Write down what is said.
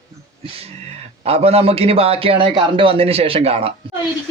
അപ്പൊ നമുക്കിനി ബാക്കിയാണെങ്കിൽ കറണ്ട് വന്നതിന് ശേഷം കാണാം.